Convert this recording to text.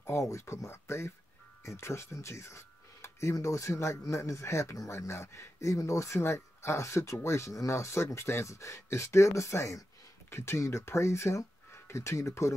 Always put my faith and trust in Jesus. Even though it seems like nothing is happening right now, even though it seems like our situation and our circumstances is still the same, continue to praise him, continue to put